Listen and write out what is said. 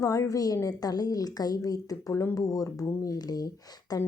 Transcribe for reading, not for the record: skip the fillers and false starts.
வாழ்வு என தலையில் கை வைத்து புலம்புவோர் பூமியிலே தன்.